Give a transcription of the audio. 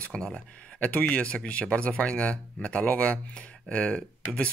Doskonale. Etui jest, jak widzicie, bardzo fajne, metalowe.